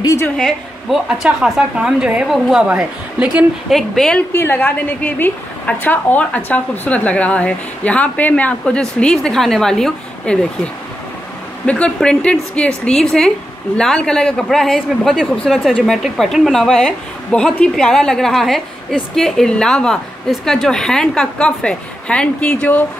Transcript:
जो है वो अच्छा खासा काम जो है वो हुआ हुआ है, लेकिन एक बेल की लगा देने के भी अच्छा और अच्छा खूबसूरत लग रहा है। यहाँ पे मैं आपको जो स्लीव्स दिखाने वाली हूँ, ये देखिए बिल्कुल प्रिंटेड ये स्लीव्स हैं, लाल कलर का कपड़ा है, इसमें बहुत ही खूबसूरत सा ज्योमेट्रिक पैटर्न बना हुआ है, बहुत ही प्यारा लग रहा है। इसके अलावा इसका जो हैंड का कफ है, हैंड की जो